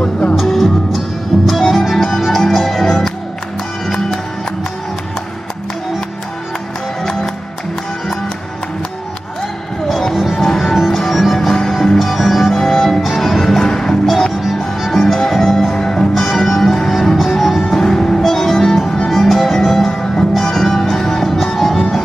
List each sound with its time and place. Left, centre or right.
0.0 s music: left
0.5 s music: centre
7.0 s music: centre
9.8 s music: centre
13.6 s music: centre
17.8 s music: centre